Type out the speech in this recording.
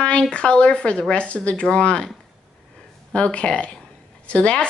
Color for the rest of the drawing. Okay, so that's